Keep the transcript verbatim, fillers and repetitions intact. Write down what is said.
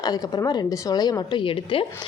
அதுக்கப்புறமா ரெண்டு சொலையை மட்டும் எடுத்து.